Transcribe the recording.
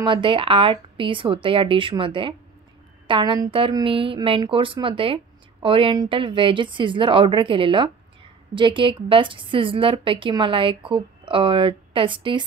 मध्ये 8 पीस होते या डिशमध्ये. त्यानंतर मी मेन कोर्समध्ये oriental veg sizzler order केलेलं, जे की एक बेस्ट सिझलरपैकी मला एक खूप टेस्टी.